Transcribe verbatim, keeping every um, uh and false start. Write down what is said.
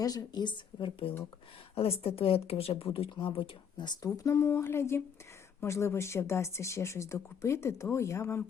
Теж із вербилок. Але статуетки вже будуть, мабуть, в наступному огляді. Можливо, ще вдасться ще щось докупити, то я вам